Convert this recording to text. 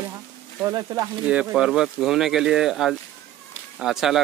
ये पर्वत घूमने के लिए आज अच्छा लग।